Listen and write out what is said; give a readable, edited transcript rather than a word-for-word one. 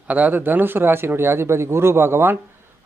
அதாவது தனுசு ராசியினுடைய அதிபதி குரு பகவான்.